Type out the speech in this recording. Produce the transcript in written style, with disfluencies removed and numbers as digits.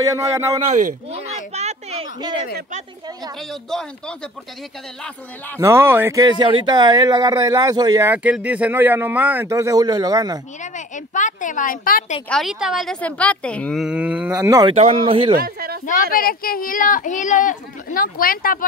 Ya no ha ganado nadie. Un empate, que desempate, que diga. Entre ellos dos entonces, porque dije que de lazo, de lazo. No, es que si ahorita él agarra de lazo y ya que él dice no, ya no más, entonces Julio se lo gana. Mire, ve, empate va, empate. Ahorita va el desempate. No, ahorita van los hilos. No, pero es que Gilo no cuenta.